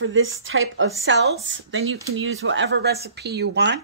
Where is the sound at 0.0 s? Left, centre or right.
Right.